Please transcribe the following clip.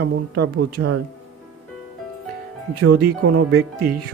এমনটা বোঝায়। যদি কোনো ব্যক্তি।